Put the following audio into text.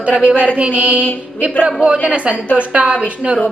विवर्धिनी विप्रभोजन संतुष्टा. विष्णुरूप.